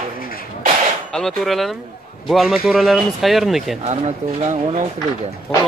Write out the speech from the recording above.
Armaturalarmi? Bu armaturalarimiz qayerniki? Armaturalar 16 ligi.